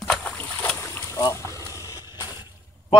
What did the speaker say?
Oh.